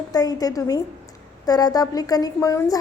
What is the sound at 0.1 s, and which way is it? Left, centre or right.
Speech, centre.